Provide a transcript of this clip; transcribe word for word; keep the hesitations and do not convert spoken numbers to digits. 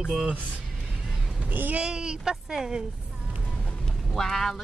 Bus. Yay, buses! Wow, look.